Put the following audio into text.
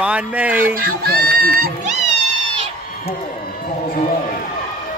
On me. 4 falls away.